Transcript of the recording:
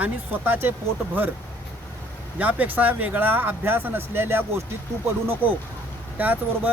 आणि स्वतःचे पोट भर. यापेक्षा वेगळा अभ्यास नसलेल्या गोष्टीत तू पडू नको. त्याचबरोबर.